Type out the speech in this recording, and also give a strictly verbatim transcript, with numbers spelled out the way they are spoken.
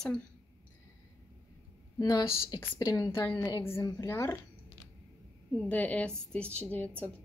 Наш экспериментальный экземпляр D S тысяча девятьсот.